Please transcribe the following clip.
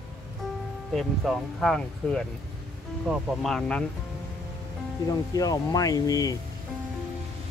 เต็มสองข้างเขื่อน ก็ประมาณนั้น ที่ท่องเที่ยวไม่มี